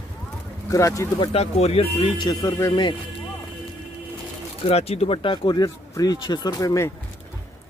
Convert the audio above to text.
कराची दुपट्टा courier free 600 रुपये में। कराची दुपट्टा courier free 600 रुपये में।